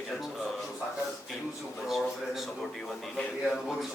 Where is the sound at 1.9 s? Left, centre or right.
Centre.